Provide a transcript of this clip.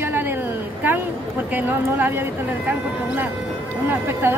La del can, porque no la había visto la del can, porque una espectadora.